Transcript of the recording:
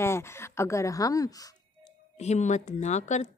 है। अगर हम हिम्मत ना कर।